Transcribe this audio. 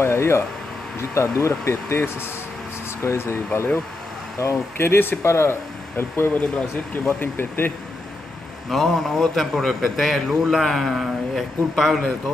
Olha aí, ó. Ditadura, PT, essas coisas aí, valeu? Então, que disse para o povo do Brasil que vota em PT? No, no voten por el PT. Lula es culpable de todo.